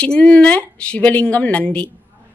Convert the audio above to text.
சின்ன சிவலிங்கம் நந்தி.